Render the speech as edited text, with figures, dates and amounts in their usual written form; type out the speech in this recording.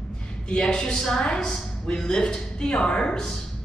The exercise, we lift the arms.